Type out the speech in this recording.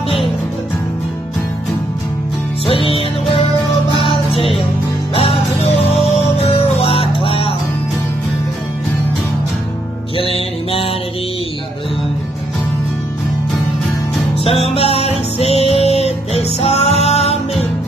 Me swinging the world by the tail, bouncing over a white cloud, killing humanity blue. Somebody said they saw me.